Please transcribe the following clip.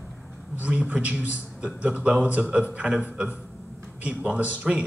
Reproduce the clothes of people on the street.